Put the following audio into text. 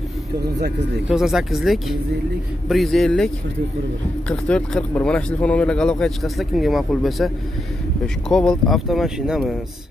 98lik. 98lik. 150. 150. 44 41. 44 41. Mana shu telefon nomerlarga aloqaga chiqasizlar, kimga ma'qul bo'lsa. Xo'sh, Cobalt avtomashinamiz.